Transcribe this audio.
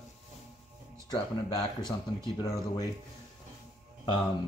Strapping it back or something to keep it out of the way.